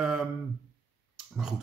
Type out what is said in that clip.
Maar goed.